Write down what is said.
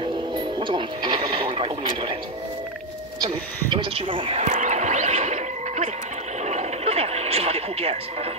Once alone, Jonah fell to the floor and cried openly into her hands. Suddenly, Jonah sensed she was not alone. Who is it? Who's there? Somebody who cares?